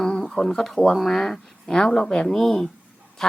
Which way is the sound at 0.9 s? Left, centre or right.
Centre.